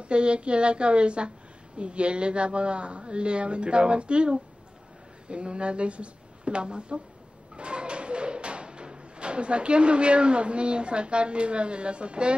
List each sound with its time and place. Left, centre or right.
0.0 s speech: right